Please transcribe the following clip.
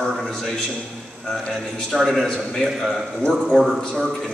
Organization, and he started as a work order clerk in